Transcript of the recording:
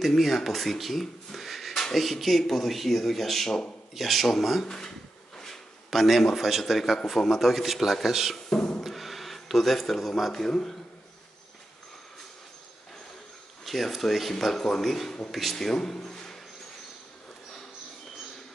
Μία αποθήκη, έχει και υποδοχή εδώ για σώμα, πανέμορφα εσωτερικά κουφώματα, όχι της πλάκας. Το δεύτερο δωμάτιο, και αυτό έχει μπαλκόνι, οπίστιο.